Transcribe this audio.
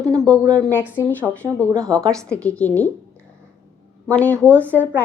কিন্তু বগুড়ার ম্যাক্সিমাম সবসময় বগুড়া হকার্স থেকে কিনি, মানে হোলসেল।